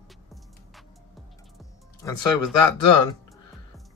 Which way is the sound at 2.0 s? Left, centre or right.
Centre.